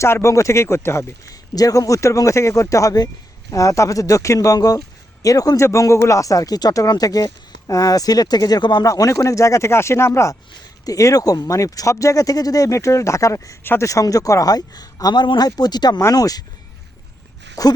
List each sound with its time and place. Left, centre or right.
0.0 s speech: left
8.9 s speech: left
17.5 s speech: left